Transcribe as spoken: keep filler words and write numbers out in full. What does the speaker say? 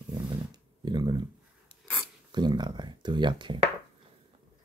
이런 거는, 이런 거는 그냥 나가요. 더 약해요.